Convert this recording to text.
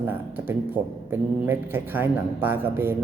ณะจะเป็นผดเป็นเม็ดคล้ายๆ หนังปลากระเบน